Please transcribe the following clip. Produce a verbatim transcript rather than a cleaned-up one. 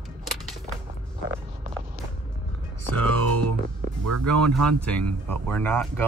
So we're going hunting, but we're not going.